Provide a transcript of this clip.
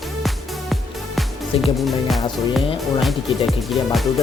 စင်ကာပူနိုင်ငံအဆိုရင် online digital ခေတ်ကြီးထဲမှာတိုးတက်